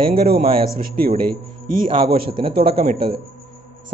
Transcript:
ഭയങ്കരവുമായ സൃഷ്ടിയുടെ ഈ ആഘോഷത്തിന് തുടക്കമിട്ടത്.